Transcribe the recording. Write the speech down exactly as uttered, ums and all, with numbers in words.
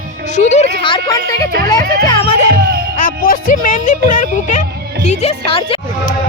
সুদূর ঝাড়খণ্ড থেকে চলে এসেছে আমাদের আহ, পশ্চিম মেদিনীপুরের বুকে ডিজে সার্জে।